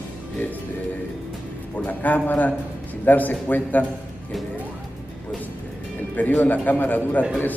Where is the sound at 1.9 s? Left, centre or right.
Left.